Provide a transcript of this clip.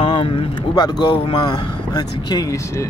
We about to go over my Auntie Kenya shit.